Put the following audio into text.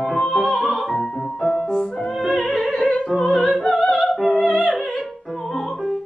Se tu il mio petto.